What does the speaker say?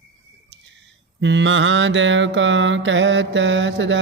महादेव को कहत सदा।